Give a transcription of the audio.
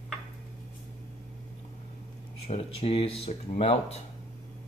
Shredded cheese so it can melt.